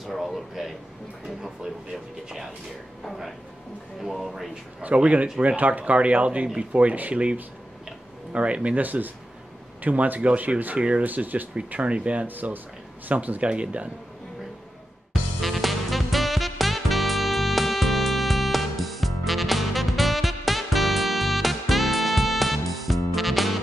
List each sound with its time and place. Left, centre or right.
0.0 s a sound: centre
1.2 s speech: centre
3.1 s speech: centre
4.8 s speech: right
11.1 s speech: right
11.7 s speech: right
15.4 s music: centre